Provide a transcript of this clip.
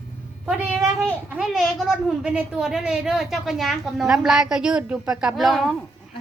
พอดีแล้วให้เลก็ลดหุ่นไปในตัวเด้อเลเด้อ เจ้าก็ย่างกับน้อง น้ำลายก็ยืดอยู่ไปกับน้อง